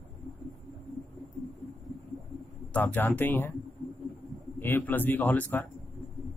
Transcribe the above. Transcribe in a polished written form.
तो आप जानते ही हैं a plus B का होल स्क्वायर।